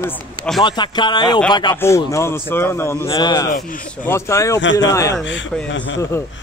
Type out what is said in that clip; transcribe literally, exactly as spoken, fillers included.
Mostra a cara aí, ô vagabundo. Não, não sou eu não, não sou eu não. Mostra aí, ô piranha. Nem conheço.